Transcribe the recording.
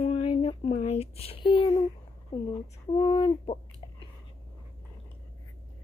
On my channel, on one, but.